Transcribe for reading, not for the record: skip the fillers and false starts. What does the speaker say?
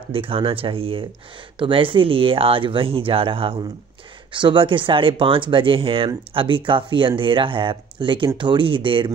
दिखाना चाहिए, तो मैं इसीलिए आज वहीं जा रहा हूँ। सुबह के 5:30 बजे हैं, अभी काफ़ी अंधेरा है, लेकिन थोड़ी ही देर।